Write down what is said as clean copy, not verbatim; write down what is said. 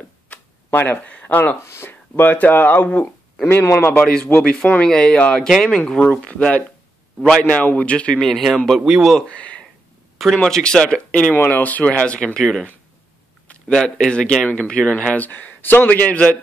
Might have. I don't know. But me and one of my buddies will be forming a gaming group that right now will just be me and him, but we will pretty much accept anyone else who has a computer that is a gaming computer and has some of the games that